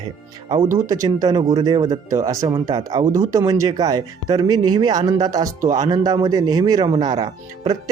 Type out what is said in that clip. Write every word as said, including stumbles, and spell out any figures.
अवधूत चिंतन गुरुदेव दत्त असं म्हणतात. अवधूत म्हणजे काय, तर मी नेहमी आनंदात असतो, आनंदामध्ये नेहमी रमणारा. प्रत्येक.